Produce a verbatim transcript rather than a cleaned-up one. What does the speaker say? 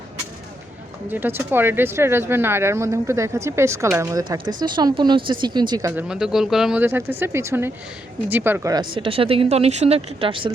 যেটা হচ্ছে পরের ড্রেসটা, এটা আসবে নায়রার মধ্যে, একটু দেখাচ্ছি, পেস্ট কালারের মধ্যে থাকতেছে, সম্পূর্ণ হচ্ছে সিকুয়েন্সি কাজের মধ্যে, গোল গলার মধ্যে থাকতেছে, পিছনে জিপার করা আছে। এটার সাথে কিন্তু অনেক সুন্দর একটা টার্সেল।